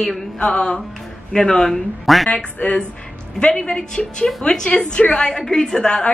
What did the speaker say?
Oo. Ganon. Next is very, very cheap, cheap, which is true. I agree to that.